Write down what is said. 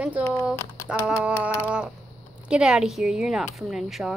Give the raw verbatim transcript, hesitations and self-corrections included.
Pencil. Get out of here. You're not from Ninjago.